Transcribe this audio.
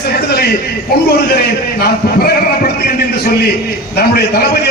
விடுதலை கொண்டு வருகிறேன், நான் பிரகடனப்படுத்துகிறேன் என்று சொல்லி நம்முடைய தளபதி.